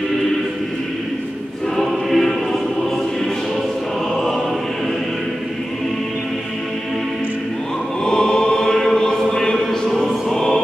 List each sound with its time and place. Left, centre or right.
1.8 s choir: centre
8.0 s choir: centre
10.0 s music: centre